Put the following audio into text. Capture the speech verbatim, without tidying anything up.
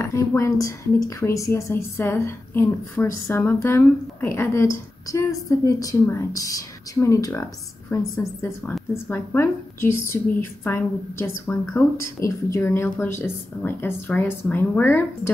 I went a bit crazy, as I said, and for some of them I added just a bit too much, too many drops. For instance, this one, this black one, used to be fine with just one coat. If your nail polish is like as dry as mine were.